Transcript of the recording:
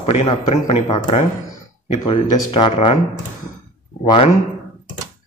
அப்படியே நான் பிரிண்ட் பண்ணி பார்க்குறேன். இப்போ just start run 1.